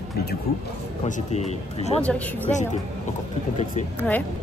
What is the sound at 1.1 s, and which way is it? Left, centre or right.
Speech, left.